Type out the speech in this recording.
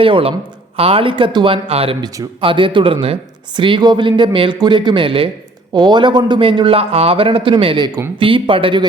യോളം ആളിക്കത്തുവാൻ ആരംഭിച്ചു. അതേ തുടർന്ന് ശ്രീകോവിലിന്റെ മേൽക്കൂരയ്ക്കുമേലെ ഓല കൊണ്ടുമേഞ്ഞുള്ള ആവരണത്തിനുമേലേക്കും തീ പടരുക.